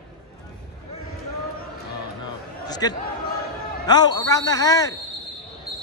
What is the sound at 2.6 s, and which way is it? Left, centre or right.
A man's voice, centre.